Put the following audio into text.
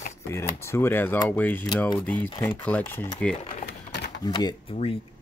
Get into it. As always, you know, these pen collections, you get three.